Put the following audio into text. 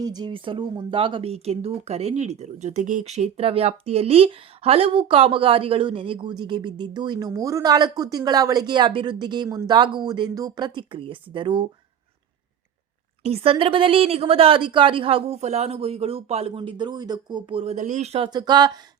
ಜೀವಿಸಲು ಮುಂದಾಗಬೇಕೆಂದು ಕರೆ ನೀಡಿದರು. ಜೊತೆಗೆ ಕ್ಷೇತ್ರ ವ್ಯಾಪ್ತಿಯಲ್ಲಿ ಹಲವು ಕಾಮಗಾರಿಗಳು ನೆನೆಗೂದಿಗೆ ಬಿದ್ದಿದ್ದು, ಇನ್ನು 3-4 ತಿಂಗಳ ಒಳಗೆ ಅಭಿವೃದ್ಧಿಗೆ ಮುಂದಾಗುವುದೆಂದು ಪ್ರತಿಕ್ರಿಯಿಸಿದರು. ಈ ಸಂದರ್ಭದಲ್ಲಿ ನಿಗಮದ ಅಧಿಕಾರಿ ಹಾಗೂ ಫಲಾನುಭವಿಗಳು ಪಾಲ್ಗೊಂಡಿದ್ದರು. ಇದಕ್ಕೂ ಪೂರ್ವದಲ್ಲಿ ಶಾಸಕ